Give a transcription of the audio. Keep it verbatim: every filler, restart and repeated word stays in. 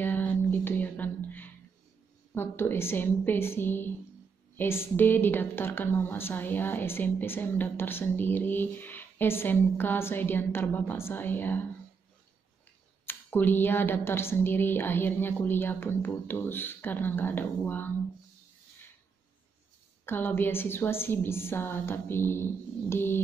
Gitu ya kan. Waktu S M P sih, S D didaftarkan mama saya, S M P saya mendaftar sendiri, S M K saya diantar bapak saya. Kuliah daftar sendiri, akhirnya kuliah pun putus karena nggak ada uang. Kalau beasiswa sih bisa, tapi di